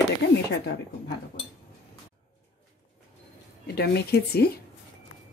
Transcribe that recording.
এটাকে মেশাতে হবে খুব ভালো করে। এটা মেখেছি।